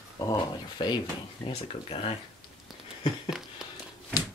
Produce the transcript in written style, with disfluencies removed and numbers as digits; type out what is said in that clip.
Oh, your favorite. He's a good guy.